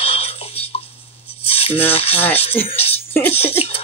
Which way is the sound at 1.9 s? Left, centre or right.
Left.